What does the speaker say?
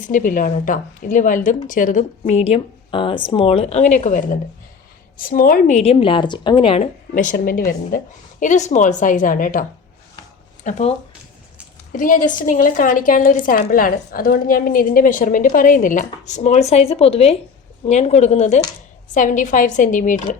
Pillow ആണ് കേട്ടോ. ഇതിൽ വലുതും ചെറുതും മീഡിയം, സ്മോൾ അങ്ങനെയൊക്കെ വരുന്നുണ്ട്. Small, medium, large അങ്ങനെയാണ് മെഷർമെൻറ്റ് വരുന്നത്. ഇത് സ്മോൾ സൈസാണ് കേട്ടോ. അപ്പോൾ ഇത് ഞാൻ ജസ്റ്റ് നിങ്ങളെ കാണിക്കാനുള്ള ഒരു സാമ്പിളാണ്. അതുകൊണ്ട് ഞാൻ പിന്നെ ഇതിന്റെ മെഷർമെൻറ്റ് പറയുന്നില്ല. സ്മോൾ സൈസ് പൊതുവേ ഞാൻ കൊടുക്കുന്നത് 75 സെൻറ്റിമീറ്റർ.